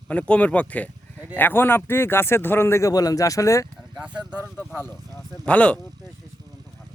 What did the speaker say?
মানে কমের পক্ষে। এখন আপনি গাছের ধরন দেখে বলেন যে আসলে গাছের ধরন তো ভালো। ভালো। শেষ পর্যন্ত ভালো।